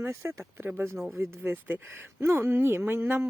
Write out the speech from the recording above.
Несе, так треба знову відвести. Ну, ні, нам.